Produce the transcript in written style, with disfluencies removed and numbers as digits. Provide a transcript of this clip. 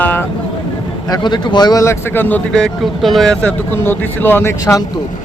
এখন একটু ভয় ভয় লাগছে, কারণ নদীটা একটু উত্তাল হয়ে আছে। এতক্ষণ নদী ছিল অনেক শান্ত।